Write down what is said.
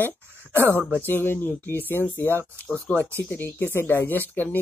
और बचे हुए न्यूट्रिशंस या उसको अच्छी तरीके से डाइजेस्ट करने।